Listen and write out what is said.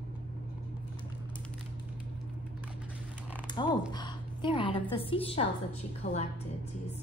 Oh, they're out of the seashells that she collected. Do you